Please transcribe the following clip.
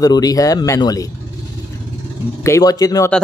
ज़रूरी है मैनुअली। कई वॉचेज में होता था।